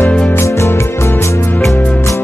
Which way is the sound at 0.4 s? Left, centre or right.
Left.